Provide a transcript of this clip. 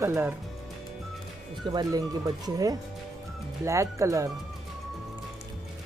Colour. उसके बाद लेंगे बच्चे है ब्लैक कलर।